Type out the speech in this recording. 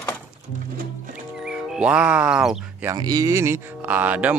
Wow, yang ini ada